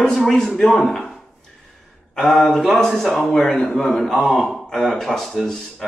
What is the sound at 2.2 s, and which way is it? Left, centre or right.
A man's voice, centre.